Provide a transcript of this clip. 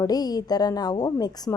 ನೋಡಿ, ಈ ಥರ ನಾವು ಮಿಕ್ಸ್.